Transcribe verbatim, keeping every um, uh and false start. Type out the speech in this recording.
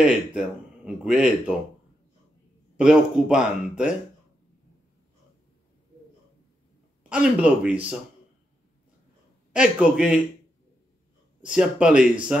Inquieto, preoccupante, all'improvviso ecco che si appalesa.